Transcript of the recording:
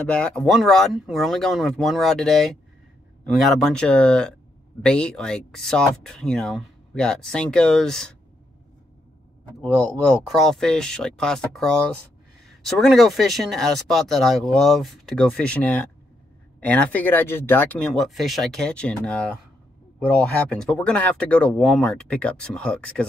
The back, one rod. We're only going with one rod today. And we got a bunch of bait, like soft, you know, we got Senkos, little crawfish, like plastic craws. So we're gonna go fishing at a spot that I love to go fishing at. And I figured I'd just document what fish I catch and what all happens. But we're gonna have to go to Walmart to pick up some hooks because